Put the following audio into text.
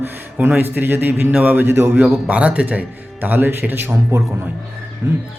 কোনো স্ত্রী যদি ভিন্নভাবে যদি অভিভাবক বাড়াতে চায়, তাহলে সেটা সম্পর্ক নয়। হুম।